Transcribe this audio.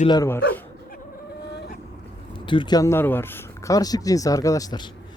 Var. Türkanlar var. Karışık cins arkadaşlar.